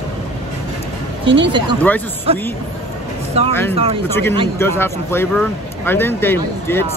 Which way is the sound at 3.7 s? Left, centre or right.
Centre.